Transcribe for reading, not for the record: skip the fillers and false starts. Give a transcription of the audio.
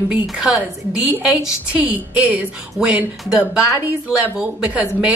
Because DHT is when the body's level, because